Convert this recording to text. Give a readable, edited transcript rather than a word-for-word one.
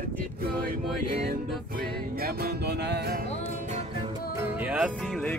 Estoy moendo fue abandonar. E assim.